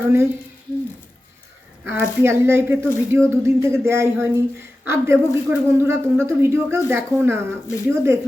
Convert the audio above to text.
কারণে। আর পিয়ালি লাইফে তো ভিডিও দুদিন থেকে দেওয়াই হয়নি, আর দেবো কী করে বন্ধুরা, তোমরা তো ভিডিও কেউ দেখো না, ভিডিও।